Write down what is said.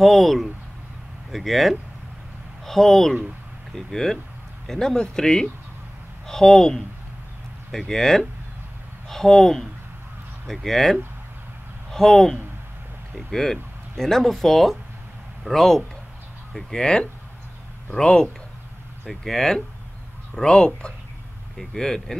Hole. Again, hole. Okay, good. And number 3, home. Again, home. Again, home. Okay, good. And number 4, rope. Again, rope. Again, rope. Okay, good. And